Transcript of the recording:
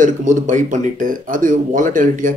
இருக்கும்போது பை பண்ணிட்டு அது வாலட்டாலிட்டியாக.